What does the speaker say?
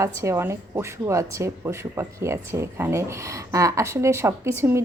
আছে, অনেক পশু আছে, পশু পাখি আছে এখানে। আসলে সব কিছু।